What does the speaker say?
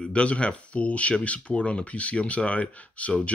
It doesn't have full Chevy support on the PCM side, so